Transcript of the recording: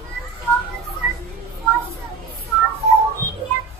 Social media.